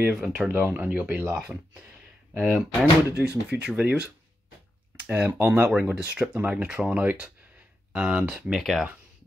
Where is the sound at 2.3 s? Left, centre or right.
Right.